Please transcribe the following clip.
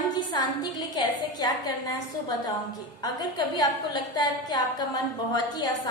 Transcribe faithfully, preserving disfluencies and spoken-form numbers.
मन की शांति के लिए कैसे क्या करना है सो बताऊंगी। अगर कभी आपको लगता है कि आपका मन बहुत ही अशांत।